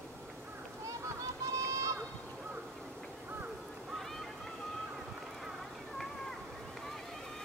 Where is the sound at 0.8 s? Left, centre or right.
Right.